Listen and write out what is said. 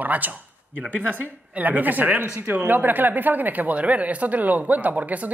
Borracho. ¿Y en la pinza sí? En la pinza sí. Que se vea en un sitio. No, pero es que la pinza lo tienes que poder ver. Esto tenlo en cuenta, porque esto